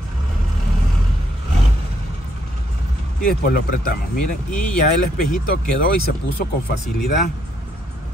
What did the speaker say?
Y después lo apretamos, miren, y ya el espejito quedó y se puso con facilidad.